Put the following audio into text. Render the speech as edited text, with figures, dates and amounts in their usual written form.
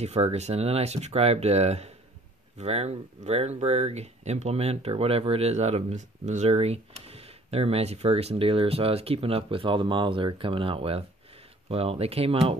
Ferguson, and then I subscribed to Vehrenberg Implement or whatever it is out of Missouri. They're a Massey Ferguson dealer, so I was keeping up with all the models they were coming out with. Well, they came out